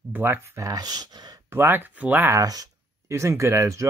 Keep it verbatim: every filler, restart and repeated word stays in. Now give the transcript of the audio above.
Black Flash, Black Flash isn't good at his job.